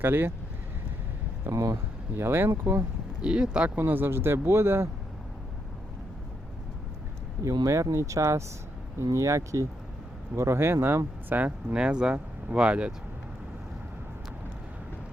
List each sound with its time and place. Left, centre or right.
0.0 s speech: right
1.5 s speech: right
2.1 s speech: right
3.2 s speech: centre
3.8 s speech: right
7.4 s speech: right
10.3 s speech: right
11.8 s speech: centre